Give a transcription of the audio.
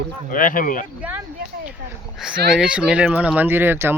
જઈશું મેલડીમાના મંદિરે. એક.